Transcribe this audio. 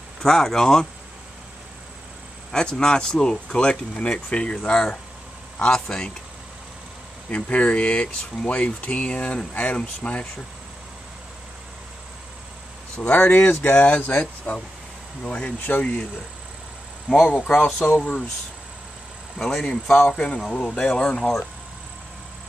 Trigon. That's a nice little collect and connect figure there, I think. Imperiex from Wave 10 and Atom Smasher. So there it is, guys. That's I'll go ahead and show you the Marvel Crossovers Millennium Falcon and a little Dale Earnhardt.